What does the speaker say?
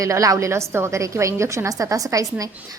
लावलेलं असतं वगैरे किंवा इंजेक्शन असतात, असं काहीच नाही.